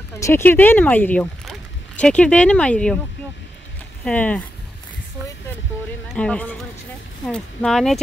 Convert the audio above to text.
Çekirdeğini mi ayırıyorsun? Çekirdeğini mi ayırıyorsun? Yok yok. He. Soyup böyle doğrayayım ben. Evet. Kavanozun içine. Evet. Nane.